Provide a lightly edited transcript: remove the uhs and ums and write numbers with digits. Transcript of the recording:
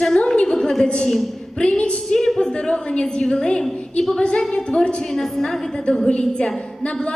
Шановні викладачі, прийміть щирі поздоровлення з ювілеєм і побажання творчої наснаги та довголіття на благо.